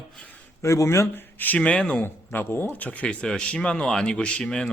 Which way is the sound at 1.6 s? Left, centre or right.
Centre.